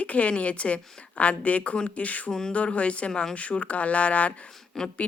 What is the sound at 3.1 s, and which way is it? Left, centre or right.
Speech, centre.